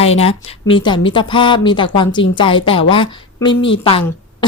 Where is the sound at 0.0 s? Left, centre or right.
Centre.